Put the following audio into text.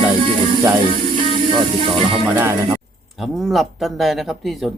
ใดที่สนใจ ก็ติดต่อเราเข้ามาได้นะครับสำหรับท่านใดนะครับที่สน